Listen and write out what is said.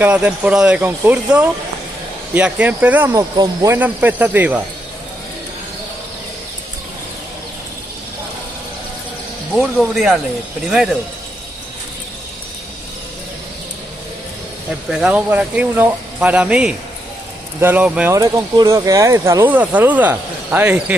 La temporada de concurso y aquí empezamos con buena expectativa. Burgo Briales, primero. Empezamos por aquí uno, para mí, de los mejores concursos que hay. Saluda, saluda. Ahí.